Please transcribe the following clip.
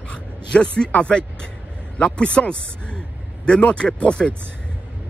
Je suis avec la puissance de notre prophète.